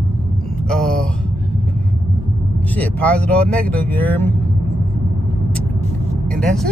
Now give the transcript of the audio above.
Shit, positive or negative, you heard me? And that's it.